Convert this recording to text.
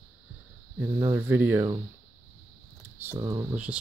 in another video. So let's just